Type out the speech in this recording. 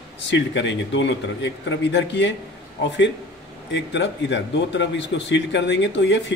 Sealed करेंगे दोनों तरफ, एक तरफ इधर किए और फिर एक तरफ इधर, दो तरफ इसको सील्ड कर देंगे तो ये।